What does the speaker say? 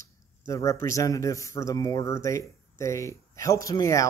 the representative for the mortar, they helped me out.